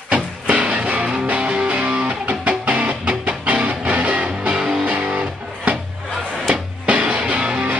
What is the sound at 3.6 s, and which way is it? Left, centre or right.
Music, right.